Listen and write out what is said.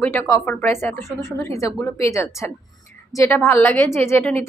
টাকা offer price এত সুন্দর সুন্দর হিজাবগুলো পেয়ে যাচ্ছেন। যেটা ভাল লাগে, যে যেটা নিতে।